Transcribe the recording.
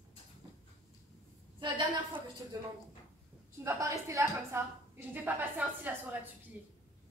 C'est la dernière fois que je te le demande. Tu ne vas pas rester là comme ça, et je ne vais pas passer ainsi la soirée à te supplier.